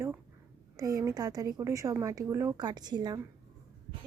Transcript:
তাই আমি তাড়াতাড়ি করে সব মাটিগুলো কাটছিলাম।